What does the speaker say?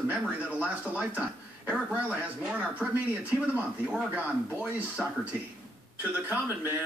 A memory that'll last a lifetime. Eric Ryla has more on our Prepmania Team of the Month, the Oregon boys soccer team. To the common man,